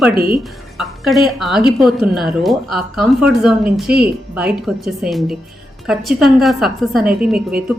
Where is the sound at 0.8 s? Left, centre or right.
Centre.